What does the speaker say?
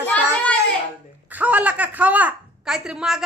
खावाला का खावा काहीतरी मागा.